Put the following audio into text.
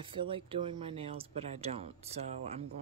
I feel like doing my nails, but I don't. So I'm going.